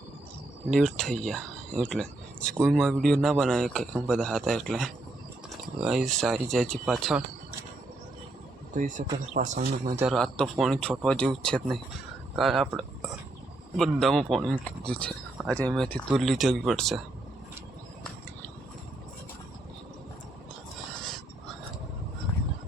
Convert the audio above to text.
Late થઈ ગયા એટલે સ્કૂલમાં વિડીયો ના બનાવે કે બધા હતા એટલે. ગાઈસ, આવી જાય છે પાછળ. જોઈ શકો છો પાછળનો નજારો. આજ તો પાણી છોટવા જેવું છે જ નહીં. કાલે આપણે બધામાં પાણી મૂકી દીધું છે. આજે એમાંથી દૂર જવી પડશે.